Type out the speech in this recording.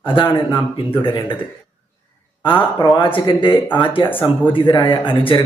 അതാണ് നാം പിന്തുടരേണ്ടത്. ആ പ്രവാചകന്റെ ആദ്യ സംബോധിതരായ അനുചരർ.